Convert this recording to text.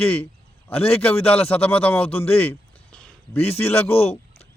అనేక విధాల సతమతం అవుతుంది. బీసీలకు.